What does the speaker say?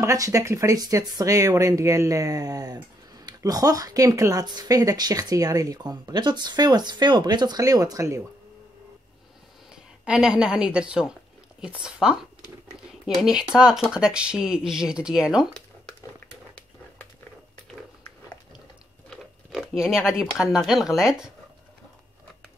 بغاتش داك الفريتات الصغيورين ديال الخوخ كيمكن لها تصفية، داكشي اختياري لكم، بغيتو تصفيوه تصفيوه، بغيتو تخليوه تخليوه. أنا هنا هاني درتو يتصفى، يعني حتى طلق داكشي الجهد ديالو، يعني غادي يبقى لنا غير الغليظ.